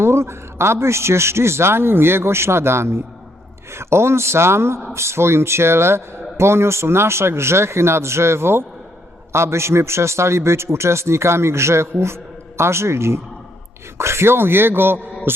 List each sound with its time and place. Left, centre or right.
0.0 s a man's voice: right